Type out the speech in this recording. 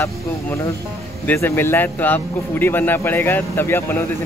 आपको मनोज दे से मिलना है तो आपको फूडी बनना पड़ेगा, तभी आप मनोज दे से।